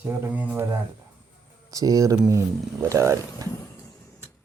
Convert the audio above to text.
ചെറുമീൻ വരാൽ. ചെറുമീൻ വരാൽ.